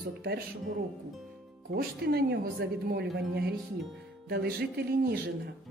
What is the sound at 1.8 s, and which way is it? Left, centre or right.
A woman's voice, right.